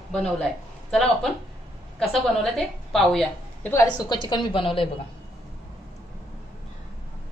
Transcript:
बनवलं आहे. चला आपण कसं बनवलं ते पाहूया. हे बघा, आधी सुकं चिकन मी बनवलं आहे बघा.